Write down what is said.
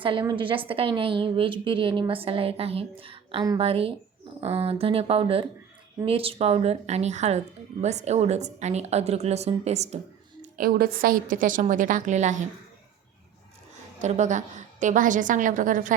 मसाले म्हणजे जास्त काही नाही, व्हेज बिर्याणी मसाला एक आहे, अंबारी, धने पावडर, मिर्च पावडर आणि हळद, बस एवढंच. आणि अद्रक लसूण पेस्ट, एवढंच साहित्य त्याच्यामध्ये टाकलेलं आहे. तर बघा, ते भाज्या चांगल्या प्रकारे फ्राय.